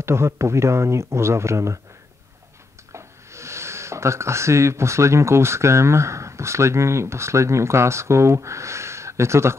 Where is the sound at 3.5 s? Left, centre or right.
Right.